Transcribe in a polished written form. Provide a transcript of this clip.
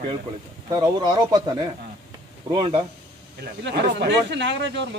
ಕೇಳ್ಕೊಳ್ಳಿ sir. Sir, ಅವ್ರ ಆರೋಪ ತಾನೆ ರೋಹಂಡ? ನಾಗರಾಜ್ ಅವ್ರ.